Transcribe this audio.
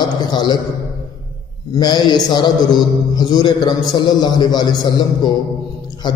के खालिक, मैं ये सारा दरूद हज़ूर अकरम सल्लल्लाहु अलैहि वसल्लम को।